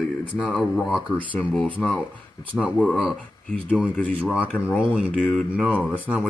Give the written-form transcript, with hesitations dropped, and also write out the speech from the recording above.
It's not a rocker symbol. It's not what he's doing because he's rock and rolling, dude. No, that's not what.